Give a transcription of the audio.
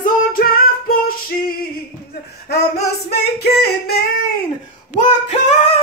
Old draft bushes, I must make it mean. What?